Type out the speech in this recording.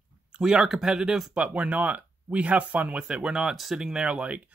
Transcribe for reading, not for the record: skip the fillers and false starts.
We are competitive, but we're not, we have fun with it. We're not sitting there like,